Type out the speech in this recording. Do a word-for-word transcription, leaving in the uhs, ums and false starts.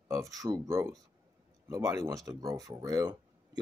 of true growth. Nobody wants to grow for real.